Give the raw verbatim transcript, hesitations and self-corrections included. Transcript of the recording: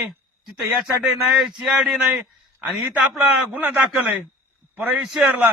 तिथं एसआयटी नाही, सीआयडी नाही आणि इथं आपला गुन्हा दाखल आहे परळी शहरला.